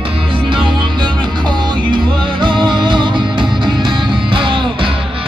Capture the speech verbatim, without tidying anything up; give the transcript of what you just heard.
Is no one gonna call you at all? And then, oh.